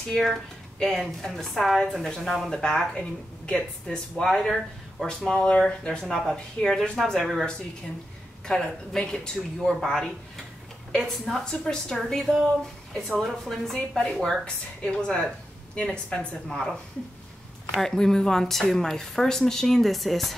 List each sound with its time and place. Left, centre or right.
0.1 s a woman's voice: centre
8.5 s a woman's voice: centre
14.4 s speech: centre
17.7 s speech: centre